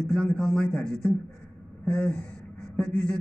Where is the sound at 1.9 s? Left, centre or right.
Centre.